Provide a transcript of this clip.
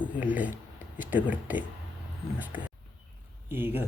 ಹೇಳಲು ಇಷ್ಟಪಡುತ್ತೆ. ನಮಸ್ಕಾರ. ಈಗ.